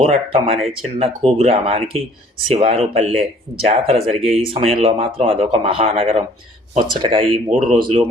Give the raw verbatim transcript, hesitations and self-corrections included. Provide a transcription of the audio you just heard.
ఊరట్టం అనే చిన్న కుగ్రామానికి శివారు పల్లె. జాతర జరిగే ఈ సమయంలో మాత్రం అదొక మహానగరం. ముచ్చటగా ఈ మూడు రోజులు.